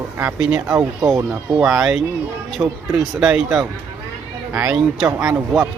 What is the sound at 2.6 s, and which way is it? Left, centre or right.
Speech, right.